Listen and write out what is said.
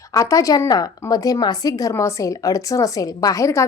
आता ज्यांना मध्ये मासिक धर्म असेल, अडचण असेल, बाहेरगावी.